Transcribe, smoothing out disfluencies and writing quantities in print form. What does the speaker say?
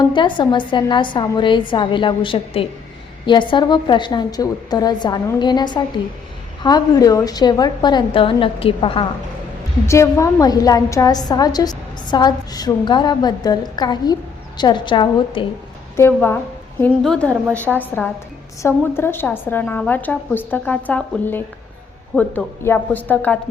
कोणत्या समस्यांना सामोरे जावे लागू शकते? या सर्व प्रश्नांची उत्तरं जाणून घेण्यासाठी हा व्हिडिओ शेवटपर्यंत नक्की पहा. जेव्हा महिलांच्या साज शृंगाराबद्दल काही चर्चा होते, तेव्हा हिंदू धर्मशास्त्रात समुद्रशास्त्र नावाच्या पुस्तकाचा उल्लेख होतो. या पुस्तकात.